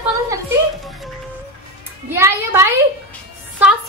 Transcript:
पता चलती। ये आइए भाई। सास।